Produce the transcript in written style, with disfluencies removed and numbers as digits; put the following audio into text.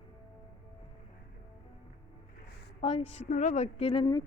Ay şunlara bak, gelinlik.